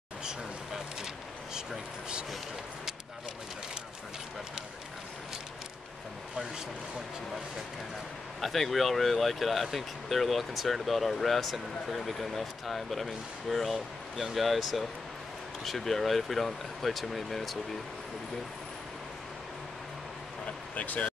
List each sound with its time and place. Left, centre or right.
1.5 s vehicle: right
8.4 s speech: centre
20.4 s a sound: left